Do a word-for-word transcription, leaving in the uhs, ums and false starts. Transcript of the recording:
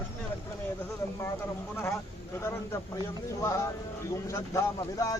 వక్రమే దశ తన్మాతరం పునః పితరం చ ప్రియం శువః విగుంషద్ధామ విరాజ.